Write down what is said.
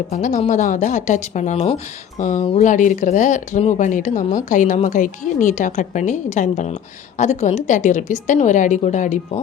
இருப்பாங்க. நம்ம தான் அதை அட்டாச் பண்ணணும். உள்ளாடி இருக்கிறத ரிமூவ் பண்ணிவிட்டு நம்ம கைக்கு நீட்டாக கட் பண்ணி ஜாயின் பண்ணணும். அதுக்கு வந்து 30 ருபீஸ். தென் ஒரு அடி கூட அடிப்போம்.